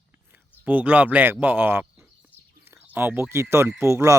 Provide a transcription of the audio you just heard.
ปลูกรอบแรกบ่ออก ออกบ่กี่ต้น ปลูกรอ